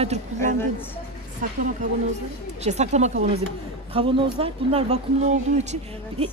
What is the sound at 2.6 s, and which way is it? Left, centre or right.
Speech, right.